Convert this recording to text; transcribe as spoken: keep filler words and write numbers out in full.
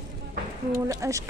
والاشكال.